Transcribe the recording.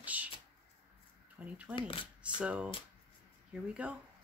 2020. So here we go.